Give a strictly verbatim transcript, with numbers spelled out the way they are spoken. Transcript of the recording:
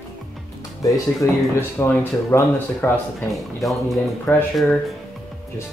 Basically, you're just going to run this across the paint. You don't need any pressure. Just